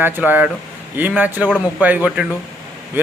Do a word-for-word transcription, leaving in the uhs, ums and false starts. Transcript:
మ్యాచ్లో ఆడాడు. ఈ మ్యాచ్లో కూడా ముప్పై ఐదు కొట్టిండు.